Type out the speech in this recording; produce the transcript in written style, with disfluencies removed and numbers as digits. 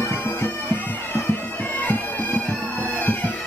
(no speech)